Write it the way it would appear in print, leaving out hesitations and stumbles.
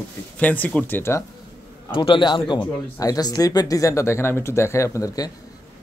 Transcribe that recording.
Fancy kurti, এটা totally uncommon. আর এটা স্লিপের ডিজাইনটা দেখেন, আমি একটু দেখাই আপনাদেরকে।